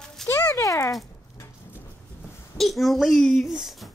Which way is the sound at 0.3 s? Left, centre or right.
Left.